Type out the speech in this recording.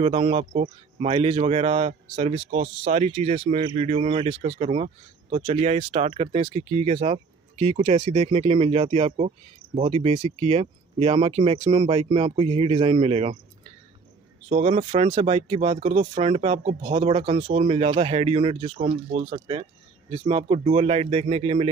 बताऊंगा आपको, माइलेज वगैरह, सर्विस कॉस्ट, सारी चीज़ें इसमें वीडियो में मैं डिस्कस करूंगा। तो चलिए आइए स्टार्ट करते हैं इसकी की के साथ। की कुछ ऐसी देखने के लिए मिल जाती है आपको, बहुत ही बेसिक की है। यामाहा की मैक्सिमम बाइक में आपको यही डिज़ाइन मिलेगा। सो अगर मैं फ्रंट से बाइक की बात करूँ तो फ्रंट पे आपको बहुत बड़ा कंसोल मिल जाता है, हेड यूनिट जिसको हम बोल सकते हैं, जिसमें आपको डुअल लाइट देखने के लिए मिलेगी।